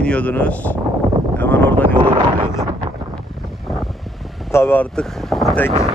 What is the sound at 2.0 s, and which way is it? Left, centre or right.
Wind noise, centre.